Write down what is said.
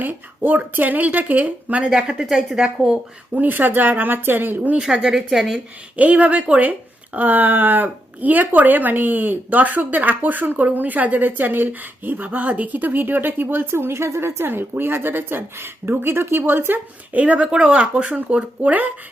ওর চ্যানেলটাকে মানে দেখাতে চাইছে, দেখো 19,000 আমার চ্যানেল, 19,000-এর চ্যানেল, এইভাবে করে ইয়ে করে মানে দর্শকদের আকর্ষণ করে 19,000-এর চ্যানেল, এই বাবা দেখি তো ভিডিওটা কি বলছে, 19,000-এর চ্যানেল, 20,000-এর চ্যানেল, ঢুকি তো কি বলছে, এইভাবে করে ও আকর্ষণ করে।